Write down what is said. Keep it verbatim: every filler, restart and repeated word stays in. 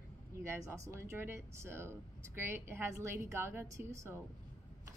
You guys also enjoyed it, so it's great. It has Lady Gaga too, so.